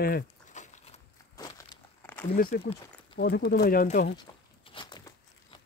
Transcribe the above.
हैं। इनमें से कुछ पौधों को तो मैं जानता हूँ।